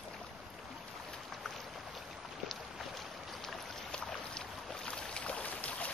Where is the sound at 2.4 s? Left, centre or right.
Centre; by 5.9 s left.